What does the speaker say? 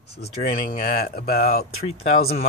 This is draining at about 3,000